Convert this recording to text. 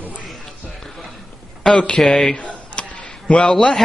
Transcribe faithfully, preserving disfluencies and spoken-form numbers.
Okay. Well, let